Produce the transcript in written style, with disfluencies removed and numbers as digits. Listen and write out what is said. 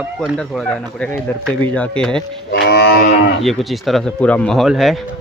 आपको अंदर थोड़ा जाना पड़ेगा, इधर पे भी जाके है। और ये कुछ इस तरह से पूरा माहौल है।